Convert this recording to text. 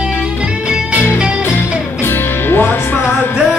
Watch my dad.